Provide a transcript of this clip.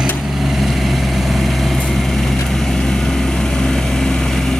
(no speech)